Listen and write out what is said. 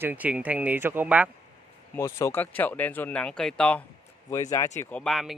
Chương trình thanh lý cho các bác một số các chậu đen rôn nắng cây to với giá chỉ có 30.